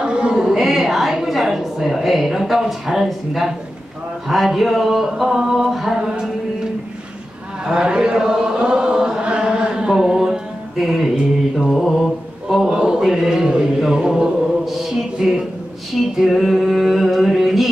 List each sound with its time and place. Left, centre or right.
0.0 s a sound: right
0.5 s a woman's voice: centre
4.3 s a sound: centre
6.0 s music: centre
7.6 s chant: right
11.7 s mantra: centre
12.6 s a sound: centre
14.0 s chant: centre
14.6 s music: centre
16.2 s mantra: centre